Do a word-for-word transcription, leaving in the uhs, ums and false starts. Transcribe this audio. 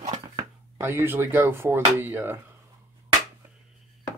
I usually go for the uh,